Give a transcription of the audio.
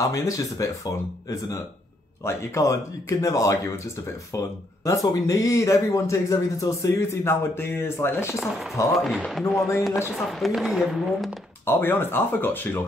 I mean, it's just a bit of fun, isn't it? Like, you can never argue with just a bit of fun. That's what we need. Everyone takes everything so seriously nowadays. Like, let's just have a party. You know what I mean? Let's just have a boogie, everyone. I'll be honest, I forgot she looked